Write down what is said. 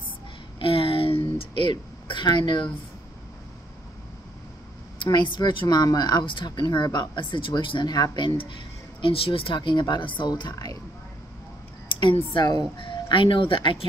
And it kind of, my spiritual mama, I was talking to her about a situation that happened, and she was talking about a soul tie. And so I know that I